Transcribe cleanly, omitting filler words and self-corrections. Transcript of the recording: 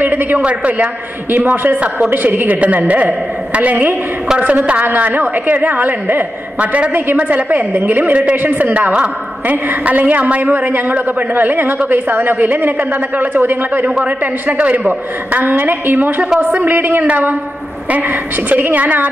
വീട്ടിൽ നിൽക്കുമ്പോൾ കുഴപ്പമില്ല, ഇമോഷണൽ സപ്പോർട്ട് ശരിക്കും കിട്ടുന്നുണ്ട്, അല്ലെങ്കിൽ കുറച്ചൊന്ന് താങ്ങാനോ ഒക്കെ ഒരാളുണ്ട്. മറ്റിടത്ത് നിൽക്കുമ്പോൾ ചിലപ്പോൾ എന്തെങ്കിലും ഇറിറ്റേഷൻസ് ഉണ്ടാവാം. അല്ലെങ്കിൽ അമ്മായിമ്മ പറയും ഞങ്ങളൊക്കെ പെണ്ണുങ്ങളല്ലേ, ഞങ്ങൾക്കൊക്കെ ഈ സാധനമൊക്കെ ഇല്ലേ, നിനക്ക് എന്താന്നൊക്കെ ഉള്ള ചോദ്യങ്ങളൊക്കെ വരുമ്പോൾ കുറെ ടെൻഷനൊക്കെ വരുമ്പോൾ അങ്ങനെ ഇമോഷണൽ കോസും ബ്ലീഡിങ് ഉണ്ടാവാം. ശരിക്കും ഞാൻ.